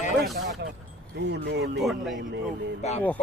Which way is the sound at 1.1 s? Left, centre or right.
Right.